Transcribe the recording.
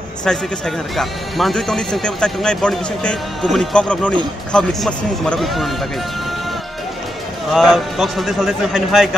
srai srai khe sai khna rwkha. Manjui tongdi chwng teibo chaitongnai boroni bisingtwi kubuni kokrok noni khao mithima swngmung tongmarokno phunuknani bagwi. Kok salte salte chwng haino hai.